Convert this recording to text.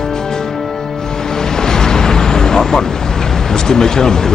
Արման, նստի մեքենան։